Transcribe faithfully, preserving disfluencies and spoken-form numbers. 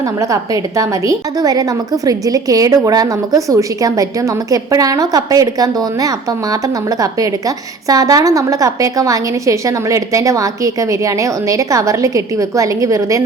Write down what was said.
നമ്മൾ കപ്പ എടുത്താൽ മതി. അതുവരെ നമുക്ക് ഫ്രിഡ്ജിൽ കേടുകൂടാതെ നമുക്ക് സൂക്ഷിക്കാൻ പറ്റും. നമുക്ക് എപ്പോഴാണോ കപ്പ എടുക്കാൻ തോന്നുന്നത് അപ്പം മാത്രം നമ്മൾ കപ്പ എടുക്കുക. സാധാരണ നമ്മൾ കപ്പയൊക്കെ വാങ്ങിയതിന് ശേഷം നമ്മൾ എടുത്തതിന്റെ ബാക്കിയൊക്കെ വരികയാണെങ്കിൽ ഒന്നേരെ കവറിൽ കെട്ടി വെക്കും, അല്ലെങ്കിൽ വെറുതെ.